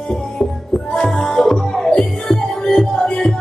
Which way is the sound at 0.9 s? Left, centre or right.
Centre.